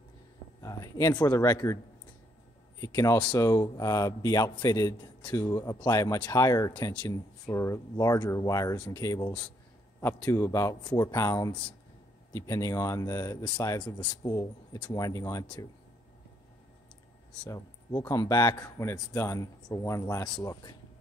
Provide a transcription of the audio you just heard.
And for the record, it can also be outfitted to apply a much higher tension for larger wires and cables, up to about 4 pounds, depending on the size of the spool it's winding onto. So we'll come back when it's done for one last look.